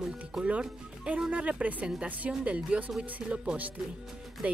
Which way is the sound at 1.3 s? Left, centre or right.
Right.